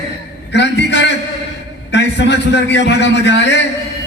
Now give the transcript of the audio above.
क्रांतिकारक काही समाज सुधारक या भागामध्ये आले.